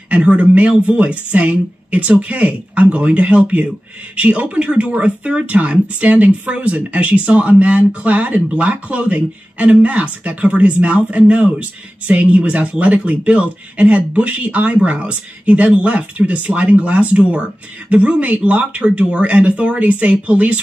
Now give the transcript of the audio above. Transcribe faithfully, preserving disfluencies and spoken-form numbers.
And heard a male voice saying, "It's okay, I'm going to help you." She opened her door a third time, standing frozen as she saw a man clad in black clothing and a mask that covered his mouth and nose, saying he was athletically built and had bushy eyebrows. He then left through the sliding glass door. The roommate locked her door, and authorities say police